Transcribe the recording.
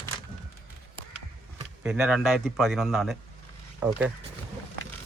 പിന്നെ 2011 ആണ്. ഓക്കെ.